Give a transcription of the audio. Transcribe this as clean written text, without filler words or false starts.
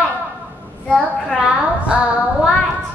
The clouds are white.